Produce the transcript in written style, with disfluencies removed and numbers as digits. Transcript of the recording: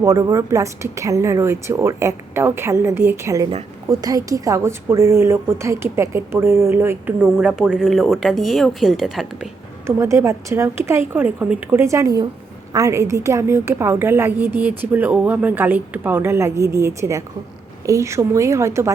বড় বড় প্লাস্টিক খেলনা রয়েছে, ওর একটাও খেলনা দিয়ে খেলে না। কোথায় কি কাগজ পড়ে রইলো, কোথায় কি প্যাকেট পড়ে রইলো, একটু নোংরা পড়ে রইলো, ওটা দিয়ে ও খেলতে থাকবে। তোমাদের বাচ্চারাও কি তাই করে? কমেন্ট করে জানিও। আর এদিকে আমি ওকে পাউডার লাগিয়ে দিয়েছি বলে ও আমার গালে একটু পাউডার লাগিয়ে দিয়েছে। দেখো, এই সময়ে হয়তো।